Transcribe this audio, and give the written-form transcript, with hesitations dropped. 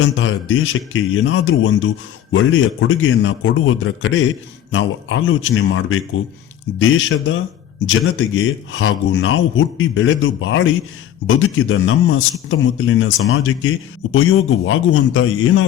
ಅಂತಹ ದೇಶಕ್ಕೆ ಏನಾದರೂ ಒಂದು ಒಳ್ಳೆಯ ಕೊಡುಗೆಯನ್ನು ಕೊಡುವುದರ ಕಡೆ ನಾವು ಆಲೋಚನೆ ಮಾಡಬೇಕು. ದೇಶದ ಜನತೆಗೆ ಹಾಗೂ ನಾವು ಹುಟ್ಟಿ ಬೆಳೆದು ಬಾಳಿ ಬದುಕಿದ ನಮ್ಮ ಸುತ್ತಮುತ್ತಲಿನ ಸಮಾಜಕ್ಕೆ ಉಪಯೋಗವಾಗುವಂತ ಏನಾದರೂ.